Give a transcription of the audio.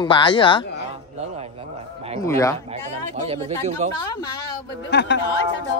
Bà chứ hả? Lớn rồi, lớn rồi. Bạn gì vậy? Bạn bởi vậy mình phải kêu cô. Đó mà mình biểu nhỏ sao được.